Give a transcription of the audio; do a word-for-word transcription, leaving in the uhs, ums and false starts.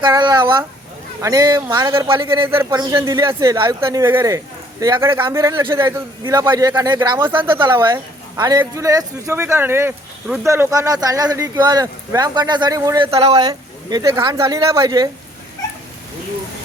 करायला हवा आणि महानगरपालिकेने जर परमिशन दिली असेल आयुक्तांनी वगैरे, तर याकडे गांभीर्याने लक्ष द्यायचं दिलं पाहिजे, कारण हे ग्रामस्थांचा तलाव आहे आणि ॲक्च्युली हे सुशोभीकरण हे वृद्ध लोकांना चालण्यासाठी किंवा व्यायाम करण्यासाठी म्हणून हे तलाव आहे. येथे घाण झाली नाही पाहिजे.